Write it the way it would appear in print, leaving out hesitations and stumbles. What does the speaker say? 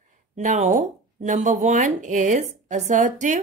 Now, number 1 is assertive.